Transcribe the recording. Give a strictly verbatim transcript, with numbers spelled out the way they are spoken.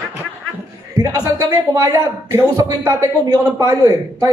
Pinakasal kami, pumayag. Kinausap ko yung tatay ko, humingi ako ng payo eh. Tay,